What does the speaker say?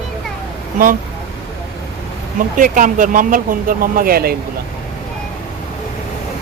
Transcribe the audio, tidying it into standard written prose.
मग मग तू एक काम कर, मम्माला फोन कर, मम्मा घ्यायला येईल तुला.